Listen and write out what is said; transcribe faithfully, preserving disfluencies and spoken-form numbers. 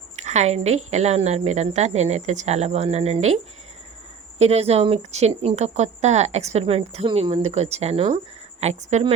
Hi అండి, ఎలా ఉన్నారు మీరంతా? నేనైతే చాలా బాగున్నానండి. ఈరోజు మీకు చిన్న ఇంకా కొత్త ఎక్స్పెరిమెంట్తో మీ ముందుకు వచ్చాను. ఎక్స్పెరిమెంట్.